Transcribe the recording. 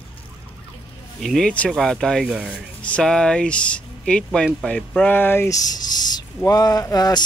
Onitsuka Tiger, size 8.5, price.